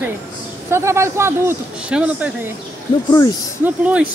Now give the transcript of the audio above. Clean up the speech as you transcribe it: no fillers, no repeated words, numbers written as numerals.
Só trabalho com adulto, chama no PV. No Plus. No Plus.